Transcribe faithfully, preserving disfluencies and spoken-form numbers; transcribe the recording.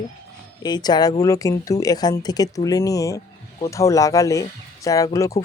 এই চারাগুলো কিন্তু এখান থেকে তুলে নিয়ে কোথাও লাগালে চারাগুলো খুব।